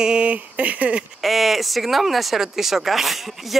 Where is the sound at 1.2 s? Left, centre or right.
Centre.